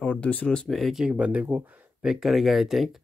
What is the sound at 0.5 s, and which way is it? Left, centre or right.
Speech, centre.